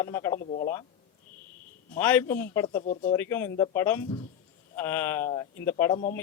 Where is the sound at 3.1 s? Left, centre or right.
Centre.